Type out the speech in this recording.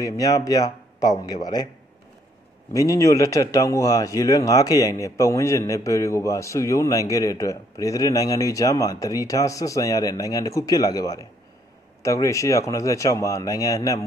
တွေအများအပြားပါဝင်ခဲ့ပါတယ်။မင်းကြီးညိုလက်ထက်တောင်ငူဟာရေလွဲ၅ခရိုင်နဲ့ပတ်ဝန်းကျင်နယ်ပယ်တွေကိုပါစုရုံးနိုင်ခဲ့တဲ့အတွက်ပဒေသရာဇ်နိုင်ငံတွေကြားမှာသတိထားဆက်ဆံရတဲ့နိုင်ငံတစ်ခုဖြစ်လာခဲ့ပါတယ်။သက္ကရာဇ်876မှာနိုင်ငံအနှံ့